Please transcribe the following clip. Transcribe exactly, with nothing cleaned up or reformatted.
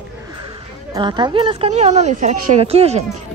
Ela tá vindo escaneando ali. Será que chega aqui, gente?